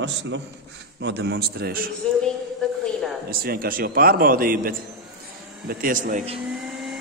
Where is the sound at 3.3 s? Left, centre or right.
Right.